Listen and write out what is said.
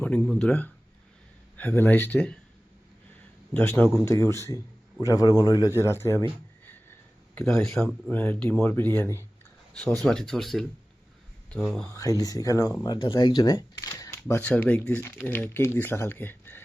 Morning বন্ধুরা, have a nice day. Just now ঘুম থেকে উঠছি। উঠার পরে মনে হইল যে রাতে আমি কিতা খাইছিলাম, ডিমর বিরিয়ানি, সস মাটি ধরছিল, তো খাই লিছি। এখানে আমার দাদা একজনে বাচ্চার কেক দিছিল কালকে।